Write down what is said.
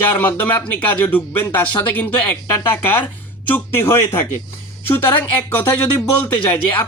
যার মাধ্যমে আপনি কাজে ঢুকবেন তার সাথে কিন্তু একটা টাকার চুক্তি হয়ে থাকে। সুতরাং এক কথায় যদি বলতে চাই যে